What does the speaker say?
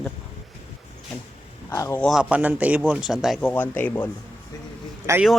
Ano? Ah, kukuha pa ng table. Saan tayo kukuha ng table? Ayun.